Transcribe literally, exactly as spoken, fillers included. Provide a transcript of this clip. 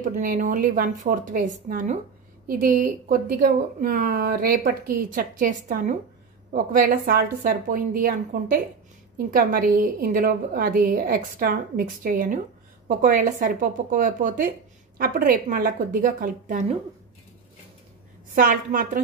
ఇప్పుడు నేను only one fourth వేస్తున్నాను. ఇది కొద్దిగా రేపటికి చెక్ చేస్తాను. ఒకవేళ సాల్ట్ సరిపోయింది అనుకుంటే ఇంకా మరి ఇందులో అది ఎక్స్ట్రా మిక్స్ చేయను. ఒకవేళ సరిపోకపోతే అప్పుడు రేపు మళ్ళీ కొద్దిగా కలుపుతాను. సాల్ట్ మాత్రం.